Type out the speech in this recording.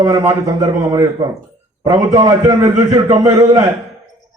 అనే మాట సందర్భంగా మనం చెప్తాం. ప్రభుత్వం వచ్చిన మీరు చూసి 90 రోజులే.